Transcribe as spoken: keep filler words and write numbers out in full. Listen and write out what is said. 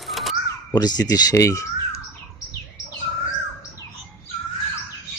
পরিস্থিতি সেই।